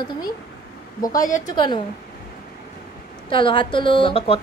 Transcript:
তুমি বোকায় যাচ্ছ কেন? চলো হাত তোলো। বাবা।